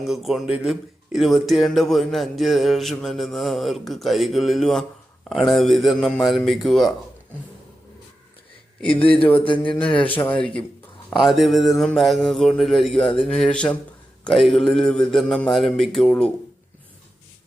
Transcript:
അക്കൗണ്ടിലും 22.5 ലക്ഷം വരുന്നവർക്ക് കൈകളിലും ആണ് വിതരണം ആരംഭിക്കുക. ഇത് 25-ന് ശേഷമായിരിക്കും. ആദ്യ വിതരണം ബാങ്ക് അക്കൗണ്ടിലായിരിക്കും. അതിനുശേഷം കൈകളിൽ വിതരണം ആരംഭിക്കുകയുള്ളൂ.